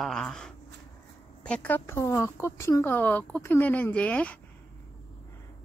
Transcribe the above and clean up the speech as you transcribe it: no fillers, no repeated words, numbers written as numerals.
백합포 꽃핀 거 꽃피면은 이제.